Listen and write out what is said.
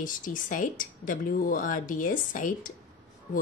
Sight, WORDS sight.